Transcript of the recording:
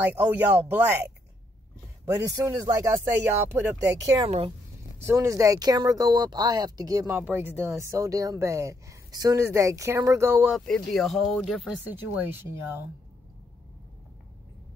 Like, oh, y'all black. But as soon as, like I say, y'all put up that camera, as soon as that camera go up, I have to get my brakes done so damn bad. As soon as that camera go up, it be a whole different situation, y'all.